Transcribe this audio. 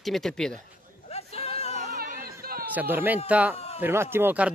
Ti mette il piede. Si addormenta per un attimo Cardone.